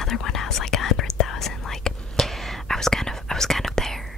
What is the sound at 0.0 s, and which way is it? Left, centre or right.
Whispering, left.